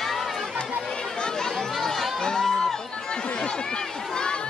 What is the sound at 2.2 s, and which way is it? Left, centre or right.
Music, centre.